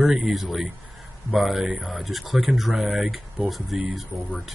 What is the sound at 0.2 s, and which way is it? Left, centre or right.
Speech, centre.